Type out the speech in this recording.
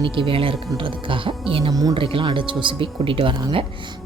மணிக்கு வேலை இருக்குன்றதுக்காக என்னை 3:30க்கெல்லாம் அடிச்சு உசுப்பி கூட்டிகிட்டு வராங்க.